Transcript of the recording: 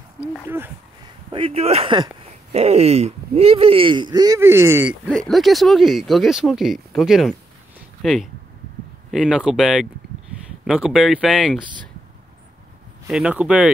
What are you doing? What are you doing? Hey, leave it, leave it. Look at Smokey. Go get Smokey. Go get him. Hey. Hey, Knucklebag. Knuckleberry Fangs. Hey, Knuckleberry.